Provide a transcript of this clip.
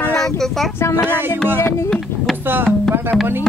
पुस्ताबाट पनि।